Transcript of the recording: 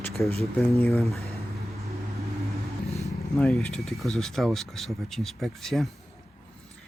Już wypełniłem. No i jeszcze tylko zostało skasować inspekcję.